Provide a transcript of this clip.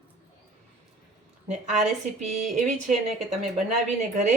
ને આ રેસીપી એવી છે ને કે તમે બનાવીને ઘરે.